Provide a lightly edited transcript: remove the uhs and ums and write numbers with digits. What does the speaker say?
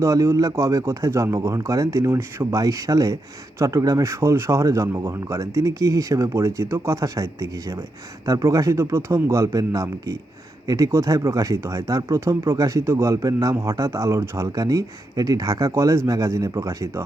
অলিউল্লাহ কবে কোথায় জন্মগ্রহণ করেন? তিনি 1922 সালে চট্টগ্রামের শোল শহরে জন্মগ্রহণ করেন। তিনি কি হিসেবে পরিচিত? কথা সাহিত্যিক হিসেবে। তার প্রকাশিত প্রথম গল্পের নাম কি? এটি কোথায় প্রকাশিত হয়? তার প্রথম প্রকাশিত গল্পের নাম হঠাৎ আলোর ঝলকানি। এটি ঢাকা কলেজ ম্যাগাজিনে প্রকাশিত।